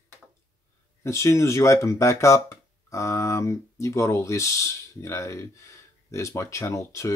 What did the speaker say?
As soon as you open back up, you've got all this, you know, there's my channel 2.